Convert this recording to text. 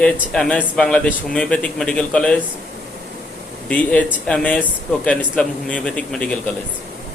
HMS Bangladesh homeopathic medical college, BHMS Rokeyan Islam homeopathic medical college.